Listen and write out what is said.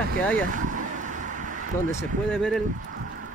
Que haya, donde se puede ver el